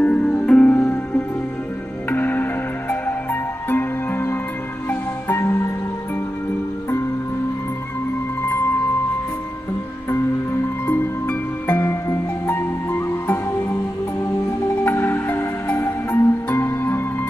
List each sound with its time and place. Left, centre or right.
0.0 s music: left
2.0 s music: left
3.7 s music: left
10.9 s music: left
14.9 s music: left